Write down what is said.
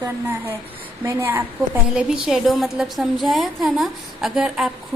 करना है। मैंने आपको पहले भी शेडो मतलब समझाया था ना, अगर आप।